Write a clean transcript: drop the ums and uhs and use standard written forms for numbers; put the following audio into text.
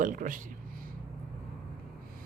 Crochet.